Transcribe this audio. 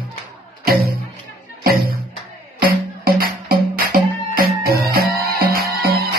(no speech)